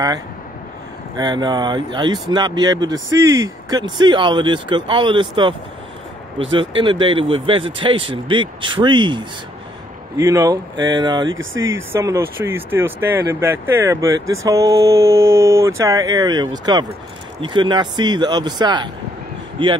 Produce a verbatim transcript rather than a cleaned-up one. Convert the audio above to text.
And uh, I used to not be able to see, couldn't see all of this because all of this stuff was just inundated with vegetation, big trees, you know, and uh, you can see some of those trees still standing back there, but this whole entire area was covered. You could not see the other side. You had